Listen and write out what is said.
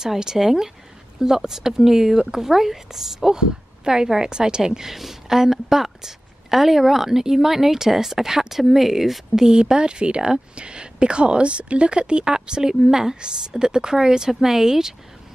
Exciting. Lots of new growths. Oh, very, very exciting. But earlier on, you might notice I've had to move the bird feeder because look at the absolute mess that the crows have made.